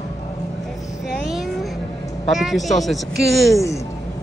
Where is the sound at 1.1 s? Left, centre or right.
Centre.